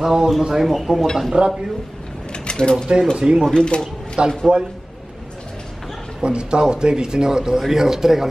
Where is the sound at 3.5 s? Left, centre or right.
Left.